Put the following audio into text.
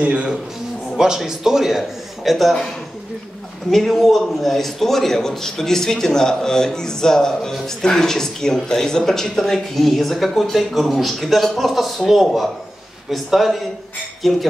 Ваша история – это миллионная история, вот что действительно из-за встречи с кем-то, из-за прочитанной книги, из-за какой-то игрушки, даже просто слова вы стали тем, кем.